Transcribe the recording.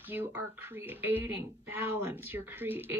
You are creating balance. You're creating.